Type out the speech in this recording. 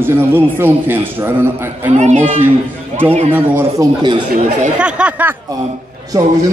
In a little film canister. I don't know. I know most of you don't remember what a film canister looks like. So it was in